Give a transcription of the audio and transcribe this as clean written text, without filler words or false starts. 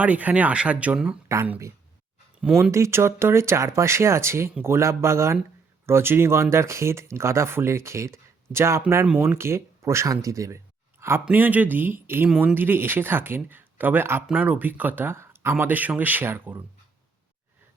আর এখানে আসার জন্য টানবে। মন্দির চত্বরের চারপাশে আছে গোলাপ বাগান, রজনীগন্ধার ক্ষেত, গাঁদা ফুলের ক্ষেত, যা আপনার মনকে প্রশান্তি দেবে। আপনিও যদি এই মন্দিরে এসে থাকেন, তবে আপনার অভিজ্ঞতা আমাদের সঙ্গে শেয়ার করুন।